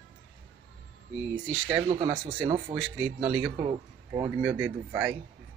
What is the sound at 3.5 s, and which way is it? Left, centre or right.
Speech, centre.